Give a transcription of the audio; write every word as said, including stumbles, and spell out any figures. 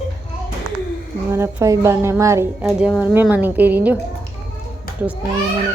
મારા ફઈબાને મારી આજે અમારે મહેમાની કરી જો. કૃષ્ણ અમારે.